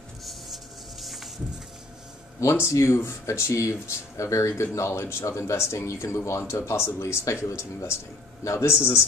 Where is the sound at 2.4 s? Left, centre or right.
Left.